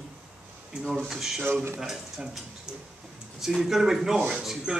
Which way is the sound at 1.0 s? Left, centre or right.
Centre.